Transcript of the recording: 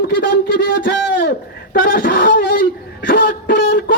হুমকি দামকি দিয়েছে। তারা এই সোহাগপুরের।